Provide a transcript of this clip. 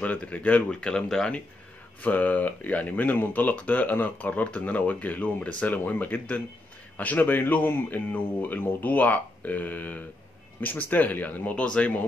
بلد الرجال والكلام ده يعني. فيعني من المنطلق ده أنا قررت ان أنا أوجه لهم رسالة مهمة جدا عشان أبين لهم انه الموضوع مش مستاهل، يعني الموضوع زي ما هم.